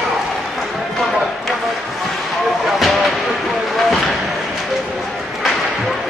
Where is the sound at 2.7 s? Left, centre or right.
Centre.